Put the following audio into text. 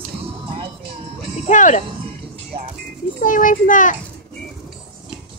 Dakota, you stay away from that.